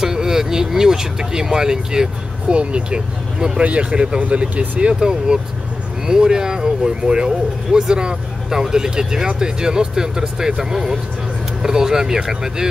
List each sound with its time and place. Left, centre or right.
0.0 s speech: centre
2.4 s speech: right